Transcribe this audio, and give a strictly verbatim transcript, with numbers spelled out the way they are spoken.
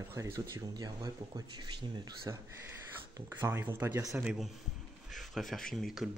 Après, les autres, ils vont dire, ouais, pourquoi tu filmes tout ça. Donc, enfin, ils vont pas dire ça, mais bon, je préfère filmer que le